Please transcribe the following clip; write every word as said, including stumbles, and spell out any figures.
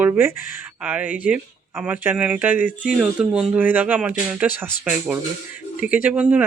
করবে। আর এই যে আমার চ্যানেলটা দেখছি, নতুন বন্ধু হয়ে থাকো, আমার চ্যানেলটা সাবস্ক্রাইব করবে। ঠিক আছে বন্ধুরা।